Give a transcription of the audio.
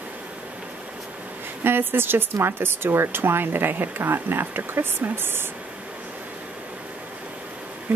And this is just Martha Stewart twine that I had gotten after Christmas.